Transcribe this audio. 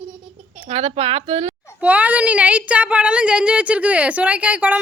அதை பார்த்ததுல போதும். நீ நைட் சாப்பாடெல்லாம் செஞ்சு வச்சிருக்குது. சுரைக்காய் குழம்பு.